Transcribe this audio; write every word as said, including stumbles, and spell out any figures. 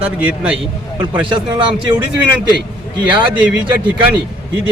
घेत नाही. पण प्रशासनाला आमची एवढीच विनंती आहे की या देवीच्या ठिकाणी ही.